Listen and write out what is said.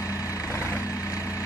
(no speech)